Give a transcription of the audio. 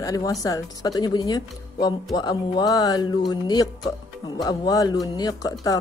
Alif wasal. Sepatutnya bunyinya wa amwaluniq.